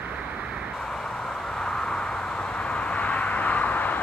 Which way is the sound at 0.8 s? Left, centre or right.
Centre.